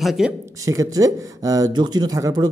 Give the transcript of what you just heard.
থাকে সেক্ষেত্রে যোগ চিহ্ন থাকার পরেও।